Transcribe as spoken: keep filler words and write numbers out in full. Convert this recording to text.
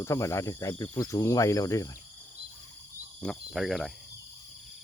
ธรรมดาที่กลายเป็นผู้สูงวัยแล้วเด้บัด เนาะไปก็ได้